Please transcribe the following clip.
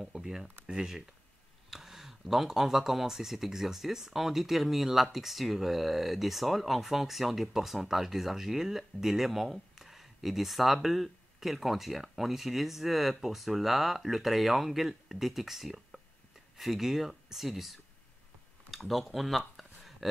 Ou bien végétaux. Donc, on va commencer cet exercice. On détermine la texture des sols en fonction des pourcentages des argiles, des limons et des sables qu'elle contient. On utilise pour cela le triangle des textures. Figure ci-dessous. Donc, on a